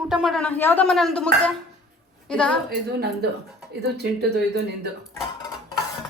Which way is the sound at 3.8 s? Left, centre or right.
Right.